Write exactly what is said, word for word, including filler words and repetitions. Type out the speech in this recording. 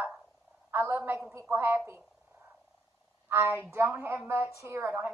I love making people happy. I don't have much here. I don't have